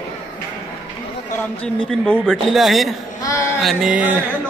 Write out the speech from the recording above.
तर आमचे नितीन भाऊ भेटलेले आहे आणि.